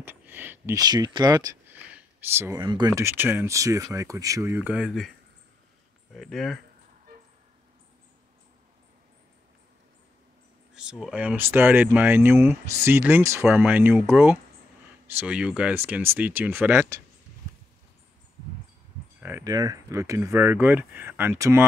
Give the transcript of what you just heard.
The street cloth. So I'm going to try and see if I could show you guys the right there. So I am started my new seedlings for my new grow, so you guys can stay tuned for that. Right there, looking very good. And tomorrow.